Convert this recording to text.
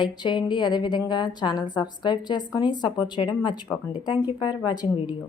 Like చేయండి. అదేవిధంగా channel subscribe చేసుకొని సపోర్ట్ చేయడం మర్చిపోకండి. Thank you for watching video.